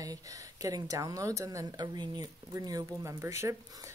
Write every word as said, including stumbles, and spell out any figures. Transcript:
Getting downloads and then a renew- renewable membership.